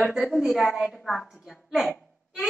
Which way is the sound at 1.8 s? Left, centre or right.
Centre.